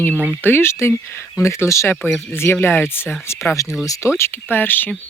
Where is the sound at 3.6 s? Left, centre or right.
Left.